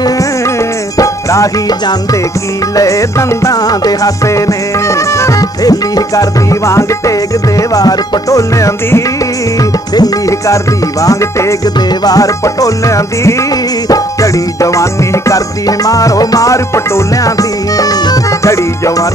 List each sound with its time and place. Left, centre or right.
0.9 s music: left
4.3 s music: left
5.6 s music: left
9.6 s music: left
12.0 s music: left
18.5 s music: left